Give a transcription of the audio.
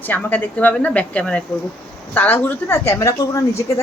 আমাকে দেখতে পাবেন না, ব্যাক ক্যামেরায় করবো। তাড়াহুড়োতে না ক্যামেরা করবো না, নিজেকে।